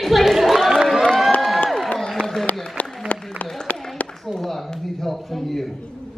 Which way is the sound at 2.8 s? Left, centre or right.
Left.